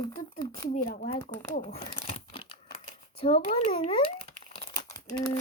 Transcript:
뚜뚜TV라고 할 거고, 저번에는.